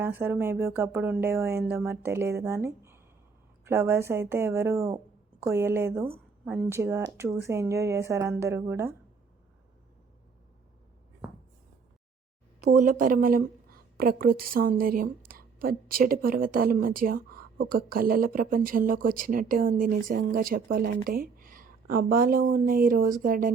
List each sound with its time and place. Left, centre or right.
0.0 s speech: centre
12.5 s a sound: right
12.8 s a woman's voice: right